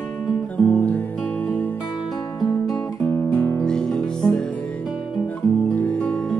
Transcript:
Amore, Dio sei amore.